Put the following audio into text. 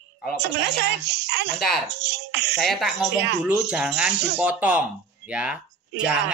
Kalau Sebenarnya saya bentar. Saya tak ngomong dulu, jangan dipotong ya. Jangan.